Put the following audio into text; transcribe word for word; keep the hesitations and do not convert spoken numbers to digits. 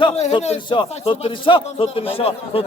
ছত্রিশশো ছত্রিশশো ছত্রিশশো।